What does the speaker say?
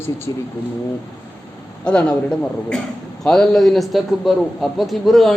പരിഹസിച്ചിരിക്കുന്നു. അതാണ് അവരുടെ മറുപടി. ഖാലല്ലദീന ഇസ്തക്ബറു, അപ്പോൾ കിബ്ർ.